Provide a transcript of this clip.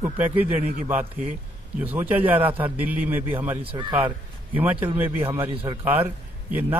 जो पैकेज देने की बात थी, जो सोचा जा रहा था दिल्ली में भी हमारी सरकार, हिमाचल में भी हमारी सरकार, ये ना।